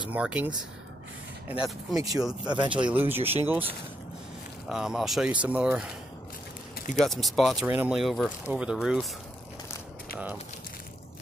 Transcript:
Markings, and that makes you eventually lose your shingles. I'll show you some more. You've got some spots randomly over the roof.